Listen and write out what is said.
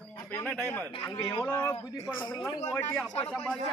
இப்போ என்ன டைம் ஆகுது? அங்க எவ்வளோ குதி பள்ளத்தெல்லாம் ஓட்டி அப்பா சம்பாதிச்சு.